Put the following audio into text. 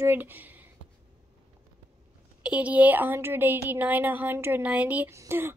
188, 189, 190.